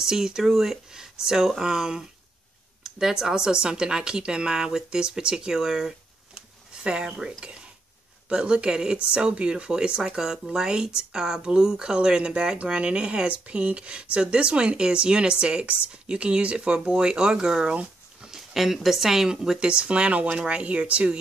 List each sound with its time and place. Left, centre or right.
0.0 s speech: centre
18.5 s speech: centre
19.7 s speech: right